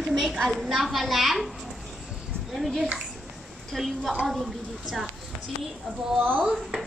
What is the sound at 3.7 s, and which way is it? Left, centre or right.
A woman's voice, centre.